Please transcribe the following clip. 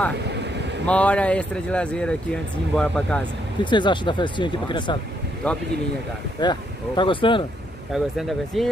Uma hora extra de lazer aqui antes de ir embora pra casa. O que vocês acham da festinha aqui pra criançada? Top de linha, cara. É? Opa. Tá gostando? Tá gostando da festinha?